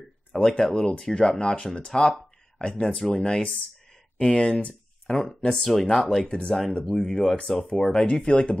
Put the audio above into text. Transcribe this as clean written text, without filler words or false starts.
I like that little teardrop notch on the top. I think that's really nice. And I don't necessarily not like the design of the blue Vivo XL4, but I do feel like the